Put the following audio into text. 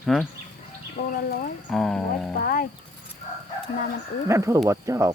ฮะ โลละ 100 อ๋อ 100 ปลาย น้ำมันอึด แม่นเพิ่นว่าเจ้า